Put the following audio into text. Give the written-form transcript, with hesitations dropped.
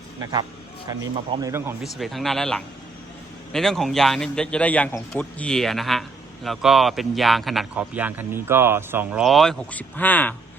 นะครับคันนี้มาพร้อมในเรื่องของดิสเบรกทั้งหน้าและหลัง ในเรื่องของยางนี่จะได้ยางของกู๊ดเยียร์นะฮะ แล้วก็เป็นยางขนาดขอบยางคันนี้ก็ 265